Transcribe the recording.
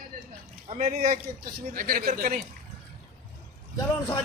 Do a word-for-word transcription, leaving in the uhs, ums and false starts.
मेरी एक तस्वीर इधर करें। चलो।